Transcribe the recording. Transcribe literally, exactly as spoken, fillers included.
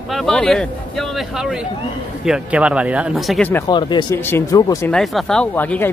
Barbarie, llámame Harry. Tío, qué barbaridad. No sé qué es mejor, tío. Si Shinjuku sin nadie disfrazado o aquí que hay.